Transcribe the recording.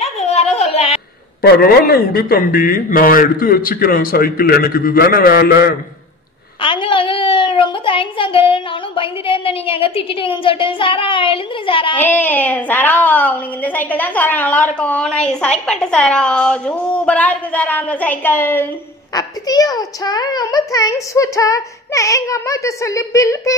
வர சொல்லுவேன். பரவாயில்ல விடு தம்பி, நான் எடுத்து வச்சுக்கிறேன் சைக்கிள். எனக்கு இதுதானே வேலை. அங்கிள் அங்கிள் ரொம்ப thanks uncle. நானும் பயந்துட்டே இருந்தேன் நீங்க எங்க திட்டிட்டீங்கன்னு சொல்லிட்டு. சாரா எழுந்துரு சாரா. ஏ சாரா, உனக்கு இந்த சைக்கிள் தான் சாரா நல்லா இருக்கும். நான் இது செலக்ட் பண்ணிட்டேன் சாரா, சூப்பரா இருக்கு சாரா அந்த சைக்கிள். அப்படியா சார், ரொம்ப thanks sir. நான் எங்க அம்மாட்ட சொல்லி பில் பே.